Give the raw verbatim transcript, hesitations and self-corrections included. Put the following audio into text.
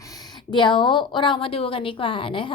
เดี๋ยวเรามาดูกันดีกว่านะคะ